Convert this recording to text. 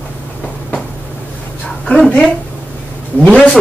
자, 그런데 운에서.